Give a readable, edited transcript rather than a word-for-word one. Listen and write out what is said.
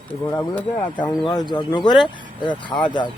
এই ঘোড়াগুলোকে আর তেমনভাবে যত্ন করে এরা খাওয়াতে হয়।